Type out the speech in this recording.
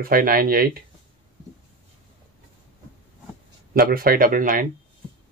598 5599.